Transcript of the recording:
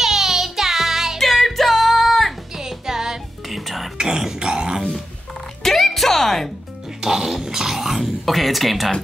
Game time! Game time! Game time. Game time. Game time. Game time. Game time. Okay, it's game time.